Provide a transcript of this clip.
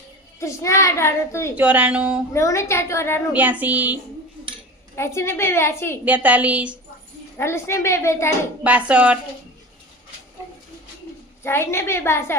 30 ને 8 38. 94. 9 ને 4 94. 82. 80 ને 2 82. 42. 40 ને 2 42. 62. 60 ને 2 62.